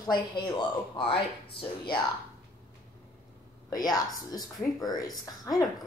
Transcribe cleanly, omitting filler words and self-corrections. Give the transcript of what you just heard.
Play Halo, alright? So yeah. But yeah, so this creeper is kind of